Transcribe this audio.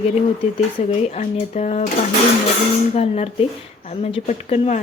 वगैरे होते ते सगळे आणि आता बाहेर उन्हात नेऊन घालणार ते, म्हणजे पटकन.